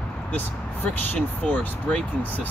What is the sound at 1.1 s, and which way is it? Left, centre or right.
Speech, centre.